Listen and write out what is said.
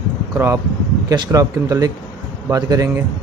Crop, cash crop के मुतल्लिक बात करेंगे।